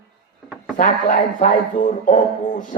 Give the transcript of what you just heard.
Saqlain, Faizur, Apu.